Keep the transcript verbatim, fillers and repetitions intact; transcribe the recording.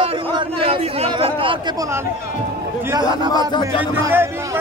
बिहार सरकार के बुला लिया। जितने भी।